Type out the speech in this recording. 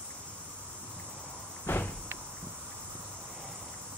(no speech)